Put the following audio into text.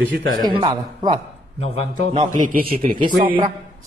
Digitare Sì, vada, vada. 98. No, clicchi, ci clicchi Qui? Sopra.